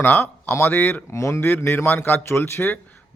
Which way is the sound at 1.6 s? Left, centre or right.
Left.